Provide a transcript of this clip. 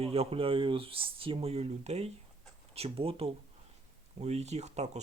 Я гуляю з тімою людей чи ботів, у яких також.